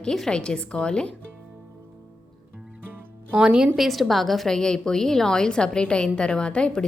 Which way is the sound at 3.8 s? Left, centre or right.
Centre.